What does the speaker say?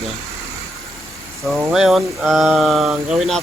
Niya. So ngayon, ang gawin natin.